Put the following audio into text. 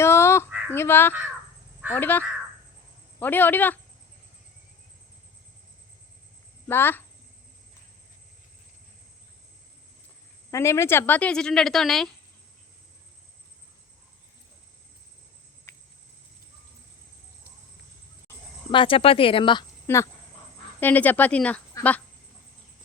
അയ്യോ, ഇങ്ങ് വാ, ഓടി വാ, ഓടി ഓടി വാ, വാ. നമ്മൾ ചപ്പാത്തി വെച്ചിട്ടുണ്ട്, എടുത്തോണേ. ബാ, ചപ്പാത്തി തരാം, ബാ. എന്നാ രണ്ട് ചപ്പാത്തി എന്നാ, ബാ.